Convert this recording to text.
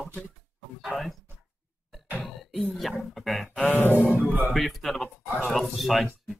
Homepage? On the site? Ja. Oké. Kun je vertellen wat voor site je ziet?